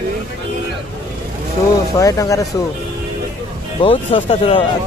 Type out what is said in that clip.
ସୁ 100 ଟଙ୍କାର ସୁ, ବହୁତ ଶସ୍ତା।